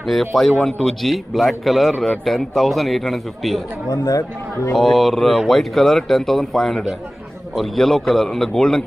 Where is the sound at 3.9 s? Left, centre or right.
Left.